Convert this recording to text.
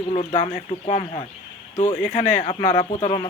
এগুলোর দাম একটু কম হয়। তো এখানে আপনারা প্রতারণা।